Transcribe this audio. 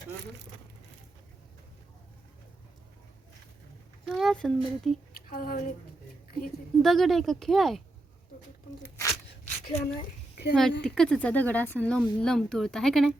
काय असन बरं ती? हळूहळू. दगड आहे का खेळ आहे? खेळ नाही. मला वाटते कचचा दगड असन, लम लम तोडता आहे का नाही?